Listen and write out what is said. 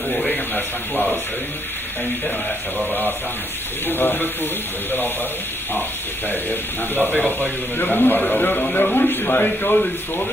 Fourré comme la semaine passée. Ça va brasser en esprit. C'est l'enfer. Ah, c'est terrible. Même pas C'est l'enfer qu'on drôle. Le rouge, c'est le pire call de l'histoire.